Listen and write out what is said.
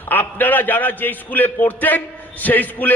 আপনারা যারা যে স্কুলে পড়তেন সেই স্কুলে।